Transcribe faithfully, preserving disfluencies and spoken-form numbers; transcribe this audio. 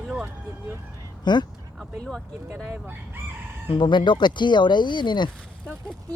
ลวกกินอยู่ ฮะ เอาไปลวกกินก็ได้บ่ มันบ่แม่นดอกกระเจียวได้นี่นะ ดอกกระเจี